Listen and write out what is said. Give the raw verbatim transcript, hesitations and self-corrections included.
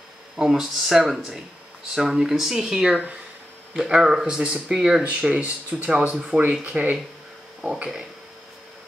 Almost seventy. So, and you can see here the error has disappeared. It shows two thousand forty-eight K. Okay.